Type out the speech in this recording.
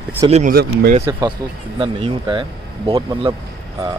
Actually मुझे मेरे से फास्ट फूड इतना नहीं होता है, बहुत मतलब।